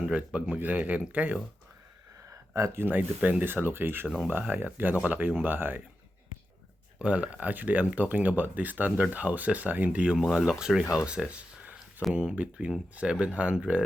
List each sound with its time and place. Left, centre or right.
0.0 s speech: right
2.7 s speech: right
7.0 s speech: right
10.0 s speech: centre
10.9 s a sound: centre
12.1 s speech: right